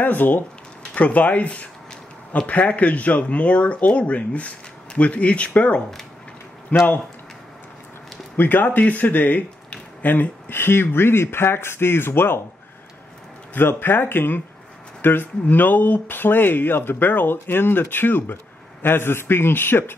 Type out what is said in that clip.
Zazzle provides a package of more O-rings with each barrel. Now, we got these today, and he really packs these well. The packing, there's no play of the barrel in the tube as it's being shipped.